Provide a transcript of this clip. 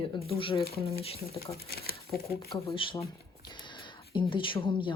Дуже економічна така покупка вийшла індичого м'яса.